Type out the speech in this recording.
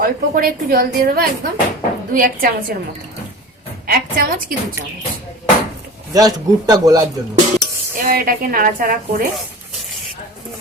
অল্প করে একটু জল দিয়ে দেবো, একদম 2-1 চামচের মতো, 1 চামচ কি 2 চামচ, জাস্ট গুড়টা গোলার জন্য। এবার এটাকে নাড়াচাড়া করে।